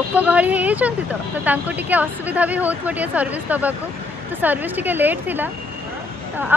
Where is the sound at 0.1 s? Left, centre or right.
Centre.